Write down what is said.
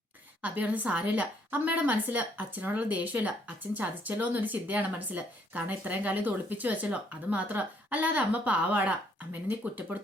അഭി പറഞ്ഞു, സാരമില്ല, അമ്മയുടെ മനസ്സിൽ അച്ഛനോടുള്ള ദേഷ്യമില്ല, അച്ഛൻ ചതിച്ചല്ലോ എന്നൊരു ചിന്തയാണ് മനസ്സിൽ. കാരണം ഇത്രയും കാലം ഇത് ഒളിപ്പിച്ചു വെച്ചല്ലോ, അത് മാത്രം അല്ലാതെ അമ്മ പാവാടാ, അമ്മേനെ നീ കുറ്റപ്പെടുത്ത.